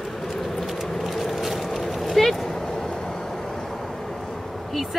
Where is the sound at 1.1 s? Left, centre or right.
Centre.